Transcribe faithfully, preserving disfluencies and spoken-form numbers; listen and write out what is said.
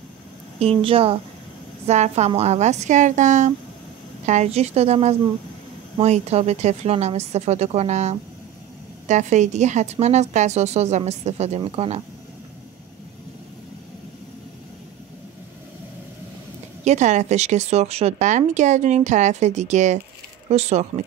اینجا ظرفم رو عوض کردم، ترجیح دادم از ماهیتاب تفلونم استفاده کنم. دفعه دیگه حتما از غذاسازم استفاده می‌کنم. یه طرفش که سرخ شد برمیگردونیم، طرف دیگه رو سرخ می‌کنیم.